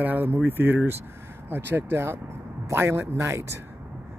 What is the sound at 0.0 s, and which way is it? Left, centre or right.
Speech, right.